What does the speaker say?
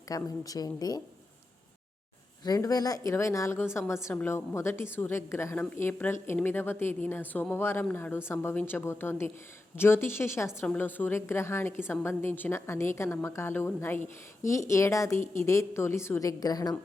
Comment చేయండి. 2024 సంవత్సరంలో మొదటి సూర్యగ్రహణం ఏప్రిల్ 8వ తేదీన సోమవారం నాడు సంభవించబోతోంది. జ్యోతిష్య శాస్త్రంలో సూర్యగ్రహానికి సంబంధించిన అనేక నమ్మకాలు ఉన్నాయి. ఈ ఏడాది ఇదే తొలి సూర్యగ్రహణం.